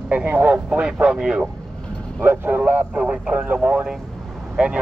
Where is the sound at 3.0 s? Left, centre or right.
Centre.